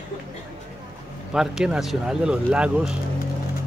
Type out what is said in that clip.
Parque Nacional de los Lagos.